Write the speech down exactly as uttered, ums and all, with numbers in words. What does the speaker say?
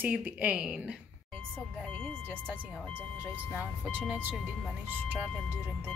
Till the end. So guys, just starting our journey right now. Unfortunately, we didn't manage to travel during the